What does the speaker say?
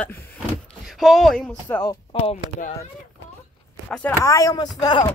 Oh, I almost fell. Oh my god. I said I almost fell.